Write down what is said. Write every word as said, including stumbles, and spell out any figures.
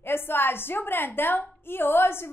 Eu sou a Gil Brandão e hoje